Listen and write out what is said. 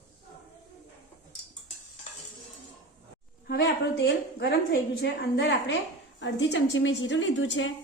હવે આપણું તેલ ગરમ થઈ ગયું છે. અંદર આપણે અડધી ચમચી મેં જીરું લીધું છે.